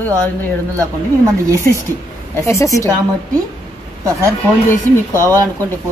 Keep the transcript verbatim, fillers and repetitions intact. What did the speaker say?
ఆరు వందలు ఏడు వందలు దాకా ఉంది. ఇది మన SST SST కాబట్టి ఒకసారి ఫోన్ చేసి మీకు కావాలనుకుంటే.